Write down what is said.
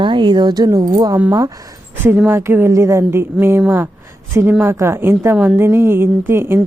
ఈరోజు నువ్వు అమ్మ సినిమాకి వెళ్ళిరండి. మేమా సినిమాకా? ఇంతమందిని?